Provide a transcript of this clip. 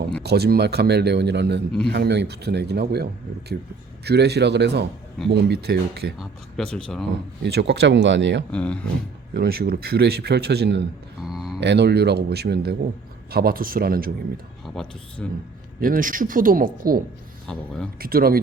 거짓말 카멜레온이라는 학명이 붙은 애긴 하고요. 이렇게 buret이라 그래서 목 밑에 이렇게 아, 닭벼슬처럼. 이저 꽉 잡은 거 아니에요? 네. 이런 식으로 buret이 펼쳐지는 아, 애널류라고 보시면 되고 barbatus라는 종입니다. Barbatus. 얘는 슈프도 먹고 다 먹어요? 귀뚜라미.